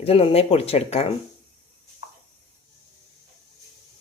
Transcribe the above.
ഇത് നന്നായി പൊടിച്ചെടുക്കാം.